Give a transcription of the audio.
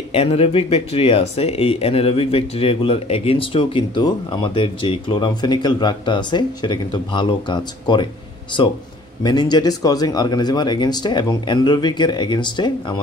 Anaerobic bacteria আছে, এই anaerobic ব্যাকটেরিয়াগুলোর এগেনস্টেও কিন্তু আমাদের যে ক্লোরামফেনিকল ড্রাগটা আছে সেটা কিন্তু ভালো কাজ করে। So meningitis causing অর্গানিজমের এগেনস্টে এবং অ্যানারোবিকের এগেনস্টে।